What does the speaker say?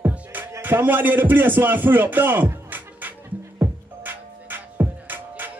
From what day the place want free up down.